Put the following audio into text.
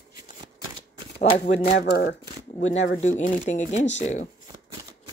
Like would never do anything against you.